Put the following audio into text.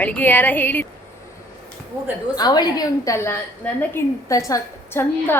ಅವಳಿಗೆ ಯಾರ ಹೇಳಿ, ಅವಳಿಗೆ ಉಂಟಲ್ಲ, ನನಗಿಂತ ಚಂದ.